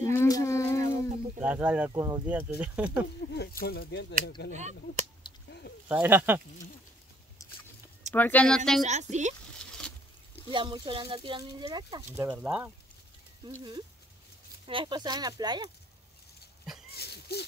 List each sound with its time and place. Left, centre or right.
0.1 s a sound: centre
1.4 s speech: centre
3.6 s speech: left
4.6 s a woman's voice: right
5.9 s speech: centre
8.1 s speech: centre
8.8 s a woman's voice: right
9.6 s rodents: centre
10.5 s speech: centre
12.3 s speech: centre
13.5 s speech: centre
16.9 s a sound: left